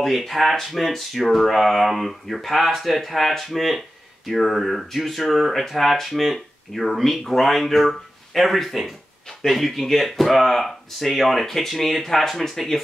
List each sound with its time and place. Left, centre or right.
0.0 s speech: centre